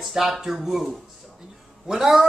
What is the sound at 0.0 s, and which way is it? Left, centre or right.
Speech, centre.